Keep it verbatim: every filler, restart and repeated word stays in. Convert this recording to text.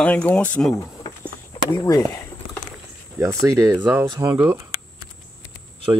I ain't going smooth. We ready. Y'all see that exhaust hung up? Show